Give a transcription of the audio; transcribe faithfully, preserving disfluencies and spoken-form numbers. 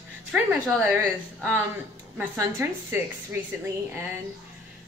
It's pretty much all there is. Um, my son turned six recently, and